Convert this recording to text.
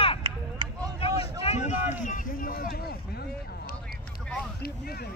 10 yards off, man.